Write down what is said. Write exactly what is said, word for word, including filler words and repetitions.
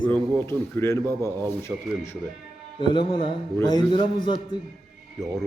Ön koltuğun küreğini baba almış atıvermiş şuraya. Öyle mi lan? Buraya Bayındıra mı uzattık? Yavrum.